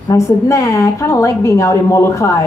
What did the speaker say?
And I said, nah, I kind of like being out in Molokai.